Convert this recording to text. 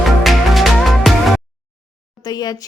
તૈયાર છે.